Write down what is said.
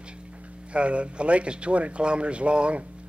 The lake is 200 kilometers long.